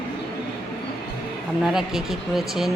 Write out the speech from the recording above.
আপনারা কে কী করেছেন?